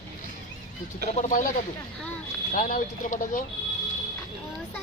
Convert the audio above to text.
तू चित्रपट पाहिला का तू? काय नाव आहे चित्रपटाचं?